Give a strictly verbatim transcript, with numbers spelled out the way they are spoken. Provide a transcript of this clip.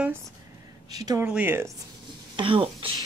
She totally is. Ouch.